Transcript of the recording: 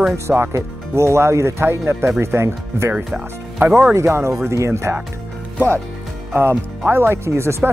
Inch socket will allow you to tighten up everything very fast. I've already gone over the impact, but I like to use, especially